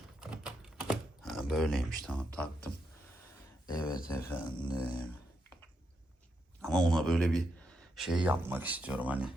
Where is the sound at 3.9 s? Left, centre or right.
Left.